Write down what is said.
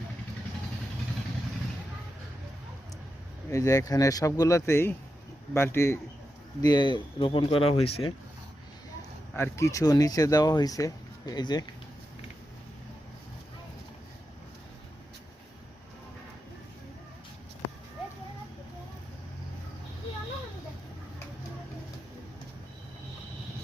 এই যে এখানে সবগুলোতেই বালতি দিয়ে রোপণ করা হয়েছে, আর কিছু নিচে দেওয়া হয়েছে। এই যে।